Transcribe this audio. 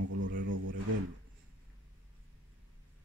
Colore rovere quello.